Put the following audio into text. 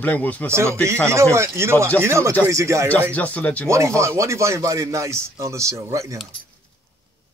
Blame Will Smith. I'm a big fan So you know of him. what? You know what? You know I'm a crazy guy, right? Just to let you know. What if I invited Nice on the show right now?